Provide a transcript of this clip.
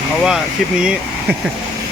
เพราะว่าคลิปนี้